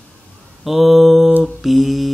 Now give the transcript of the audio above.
O P.